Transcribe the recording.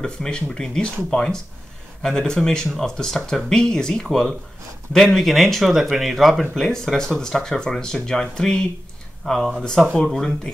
Deformation between these 2 points and the deformation of the structure B is equal, then we can ensure that when we drop in place, the rest of the structure, for instance joint 3, the support wouldn't